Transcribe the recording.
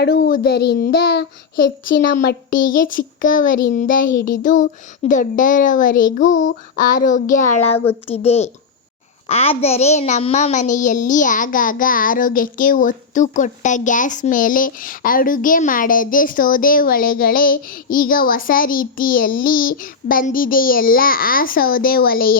ಮಾಡುವುದರಿಂದ ಹೆಚ್ಚಿನ ಮಟ್ಟಿಗೆ ಚಿಕ್ಕವರಿಂದ ಹಿಡಿದು ದೊಡ್ಡವರವರೆಗೂ ಆರೋಗ್ಯ ಹಾಳಾಗುತ್ತಿದೆ. ಆದರೆ ನಮ್ಮ ಮನೆಯಲ್ಲಿ ಆಗಾಗ ಆರೋಗ್ಯಕ್ಕೆ ಒತ್ತು ಕೊಟ್ಟು ಗ್ಯಾಸ್ ಮೇಲೆ ಅಡುಗೆ ಮಾಡದೆ ಸೌದೆ ಒಲೆಗಳೇ ಈಗ ಹೊಸ ರೀತಿಯಲ್ಲಿ ಬಂದಿದೆಯಲ್ಲ, ಆ ಸೌದೆ ಒಲೆಯ.